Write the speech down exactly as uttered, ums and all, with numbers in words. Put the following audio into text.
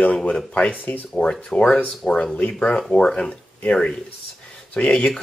Dealing with a Pisces or a Taurus or a Libra or an Aries. So yeah, you